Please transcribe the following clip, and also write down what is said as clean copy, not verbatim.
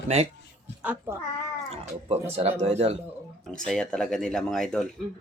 Mek? Apo. Opo, masarap to, idol. Ang saya talaga nila mga idol.